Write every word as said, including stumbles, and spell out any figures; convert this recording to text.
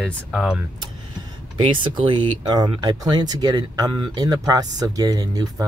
Um, basically, um, I plan to get an, I'm in the process of getting a new phone.